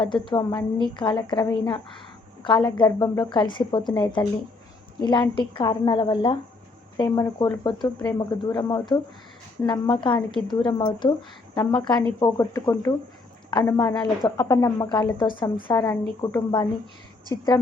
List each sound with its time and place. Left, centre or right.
0.0 s a woman's voice: centre